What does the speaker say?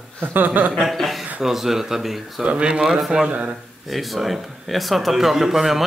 Não, zoeira, tá bem. Só tá bem mal, é foda. É isso aí, pô. E essa tapioca é pra minha mãe?